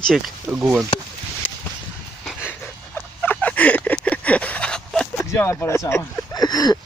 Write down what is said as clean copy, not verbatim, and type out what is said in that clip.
Uciekł ogółem. Gdzie ona poleciała?